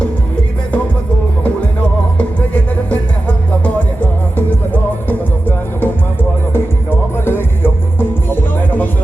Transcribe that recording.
มีแม่ทงประตูกับผู้เลยน้องจะเย็นได้ทั้งเป็นแม่ห้างกับบ่ได้ห่างคือกระทองประสบการณ์กับผมมาพอกับพี่น้องก็เลยนิยมขอบคุณแม่น้องบังเตอ